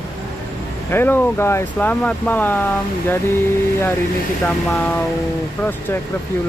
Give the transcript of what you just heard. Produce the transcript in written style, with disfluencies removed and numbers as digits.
Halo guys, selamat malam. Jadi hari ini kita mau cross check review.